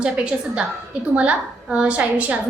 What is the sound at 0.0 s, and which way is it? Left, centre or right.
A woman's voice, centre.